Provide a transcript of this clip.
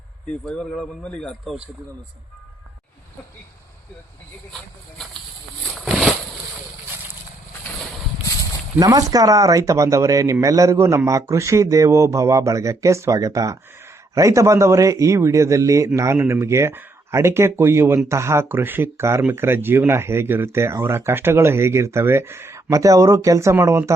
ಈ ಫೈಬರ್ಗಳ ಬಂದಮೇಲೆ ಈಗ ಹತ್ತು ಅವಶ್ಯಕತೆ ಇಲ್ಲ ಸರ್. ನಮಸ್ಕಾರ ರೈತ ಬಾಂಧವರೇ, ನಿಮ್ಮೆಲ್ಲರಿಗೂ ನಮ್ಮ ಕೃಷಿ ದೇವೋಭವ ಬಳಗಕ್ಕೆ ಸ್ವಾಗತ. ರೈತ ಬಾಂಧವರೇ, ಈ ವಿಡಿಯೋದಲ್ಲಿ ನಾನು ನಿಮಗೆ ಅಡಿಕೆ ಕೊಯ್ಯುವಂತಹ ಕೃಷಿ ಕಾರ್ಮಿಕರ ಜೀವನ ಹೇಗಿರುತ್ತೆ, ಅವರ ಕಷ್ಟಗಳು ಹೇಗಿರ್ತವೆ ಮತ್ತು ಅವರು ಕೆಲಸ ಮಾಡುವಂತಹ.